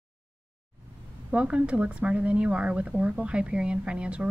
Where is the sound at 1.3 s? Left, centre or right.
Centre.